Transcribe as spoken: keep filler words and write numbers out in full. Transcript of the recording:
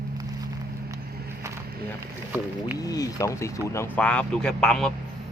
นี่ครับโอ้โห สองสี่ศูนย์นางฟ้าครับดูแค่ปั๊มครับ